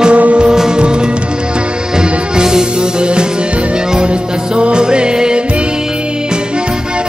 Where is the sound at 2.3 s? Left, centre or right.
Centre.